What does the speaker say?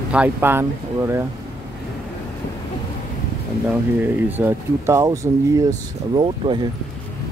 Taipan over there. And down here is a 2,000 years road right here.